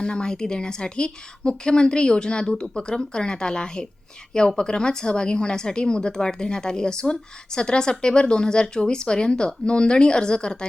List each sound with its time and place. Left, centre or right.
0.0 s speech: centre